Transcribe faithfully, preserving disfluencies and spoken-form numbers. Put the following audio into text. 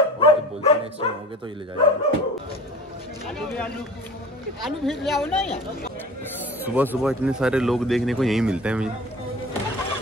और जब बोलते हैं नेक्स्ट टाइम आओगे तो ये ले जाएंगे। आलू आलू फिर ले आओ ना यार। सुबह सुबह इतने सारे लोग देखने को यहीं मिलते हैं मुझे।